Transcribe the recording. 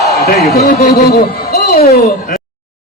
There you go. Oh.